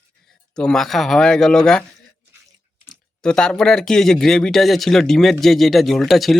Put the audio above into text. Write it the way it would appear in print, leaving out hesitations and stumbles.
তো মাখা হয়ে গেল গা। তো তারপরে আর কি এই যে গ্রেভিটা যে ছিল ডিমের যেটা ঝোলটা ছিল।